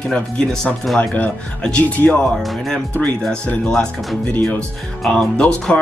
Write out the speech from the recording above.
Of getting something like a GTR or an M3 that I said in the last couple of videos. Those cars.